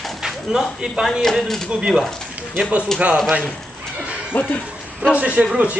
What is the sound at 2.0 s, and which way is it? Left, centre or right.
Speech, centre.